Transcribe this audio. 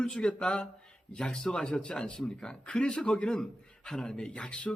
주겠다 약속하셨지 않습니까? 그래서 거기는 하나님의 약속.